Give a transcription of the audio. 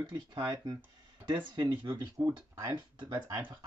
Möglichkeiten. Das finde ich wirklich gut, weil es einfach